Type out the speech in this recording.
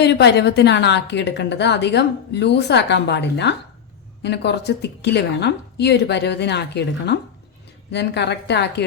ഒരു പരുവത്തിനാണ് ആക്കിയെടുക്കേണ്ടത്. അധികം ലൂസാക്കാൻ പാടില്ല, ഇങ്ങനെ കുറച്ച് തിക്കിൽ വേണം. ഈ ഒരു പരുവത്തിനാക്കിയെടുക്കണം. ഞാൻ കറക്റ്റ് ആക്കി.